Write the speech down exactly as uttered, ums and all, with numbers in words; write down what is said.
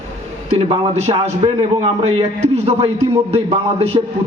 তিনি বাংলাদেশে আসবেন এবং আমরা এই একত্রিশ দফা ইতিমধ্যেই বাংলাদেশের।